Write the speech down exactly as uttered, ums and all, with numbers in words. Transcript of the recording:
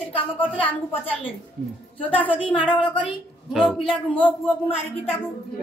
କାମ କରୁଥିଲେ, ଆମକୁ ପଚାରିଲେନି। ସୋଦା ସୋଦି ମାଡ଼ଗୋଳ କରି ମୋ ପିଲାକୁ, ମୋ ପୁଅକୁ ମାରିକି ତାକୁ।